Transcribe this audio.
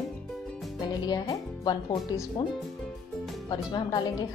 मैंने लिया है 1/4 टीस्पून। और इसमें हम डालेंगे।